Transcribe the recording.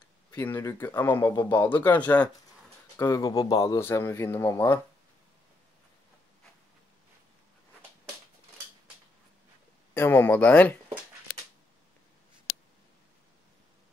Finner du ikke? Er mamma på badet, kanskje? Kan vi gå på badet og se om vi finner mamma? Er mamma der?